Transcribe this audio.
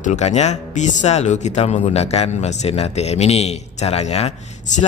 Membetulkannya bisa loh kita menggunakan mesin ATM ini. Caranya,